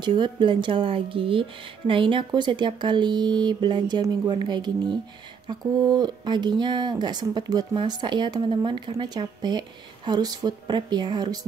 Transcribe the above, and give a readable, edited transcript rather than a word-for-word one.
Lanjut belanja lagi. Nah ini aku setiap kali belanja mingguan kayak gini, aku paginya nggak sempet buat masak ya teman-teman, karena capek, harus food prep ya, harus.